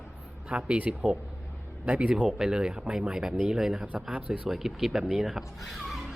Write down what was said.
ถ้าปี 16 ได้ปี 16 ไปเลยครับ ใหม่ ๆ แบบนี้เลยนะครับ สภาพสวยๆ กริบๆแบบนี้นะครับ